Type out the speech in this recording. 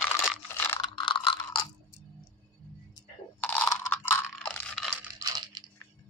(no speech)